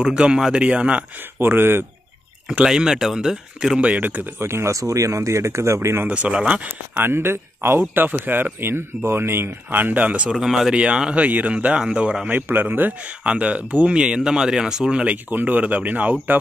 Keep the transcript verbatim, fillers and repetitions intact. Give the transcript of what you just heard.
சொர்க்கம் மாதிரியான ஒரு கிளைமேட்டை வந்து திரும்ப எடுக்குது, ஓகேங்களா? சூரியன் வந்து எடுக்குது அப்படின்னு வந்து சொல்லலாம். And out of her in burning. And அந்த சொர்க்க மாதிரியாக இருந்த அந்த ஒரு அமைப்புலேருந்து அந்த பூமியை எந்த மாதிரியான சூழ்நிலைக்கு கொண்டு வருது அப்படின்னா, அவுட் ஆஃப்.